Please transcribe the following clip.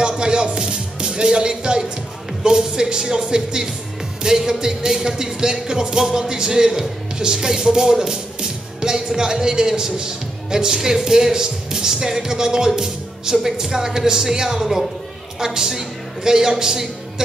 Laat hij af. Realiteit, non-fictie of fictief. Negatief, negatief denken of romantiseren. Geschreven woorden blijven de alleenheersers. Het schrift heerst, sterker dan ooit. Ze pikt vragen en signalen op. Actie, reactie.